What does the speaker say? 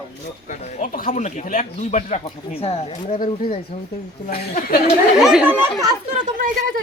অত খাবো নাকি? খালি এক দুই বাটি রাখো সব। আচ্ছা, আমরা এবার উঠে যাই, ছবি টবি তোলা। কাজ করো তোমরা এই জায়গায়।